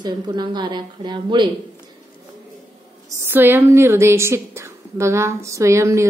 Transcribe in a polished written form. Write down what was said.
स्वयंपूर्णांक आराखड्यामुळे स्वयंनिर्देशित, बघा.